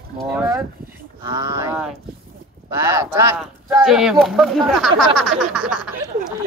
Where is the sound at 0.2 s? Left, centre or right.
Centre.